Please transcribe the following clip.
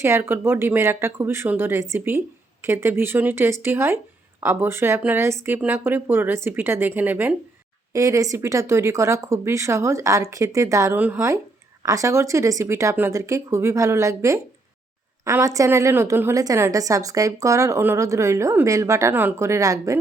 Share করব ডিমের একটা খুবই সুন্দর রেসিপি, খেতে ভীষণই টেস্টি হয়। অবশ্যই আপনারা স্কিপ না করে পুরো রেসিপিটা দেখে নেবেন। এই রেসিপিটা তৈরি করা খুবই সহজ আর খেতে দারুণ হয়। আশা করছি রেসিপিটা আপনাদেরকে খুবই ভালো লাগবে। আমার চ্যানেলে নতুন হলে চ্যানেলটা সাবস্ক্রাইব করার অনুরোধ রইল, bell button on করে রাখবেন।